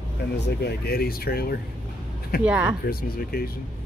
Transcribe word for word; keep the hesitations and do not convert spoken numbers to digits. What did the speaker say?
And this look like Eddie's trailer. Yeah. Christmas Vacation.